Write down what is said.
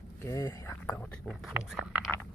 이게 약간 어떻게 보면 분홍색.